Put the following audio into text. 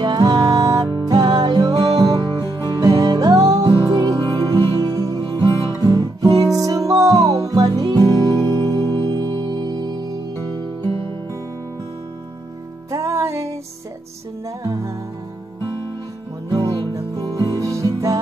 ったよ。メロディーいつも間に大切なものなくした。